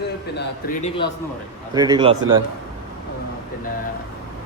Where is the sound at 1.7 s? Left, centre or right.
Centre.